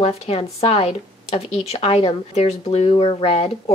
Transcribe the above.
Left-hand side of each item, there's blue or red.